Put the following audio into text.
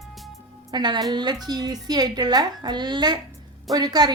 കണ്ടോ, നല്ല ചീസി ആയിട്ടുള്ള നല്ല ഒരു കറി.